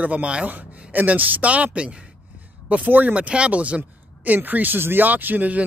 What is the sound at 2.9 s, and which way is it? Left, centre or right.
Speech, right.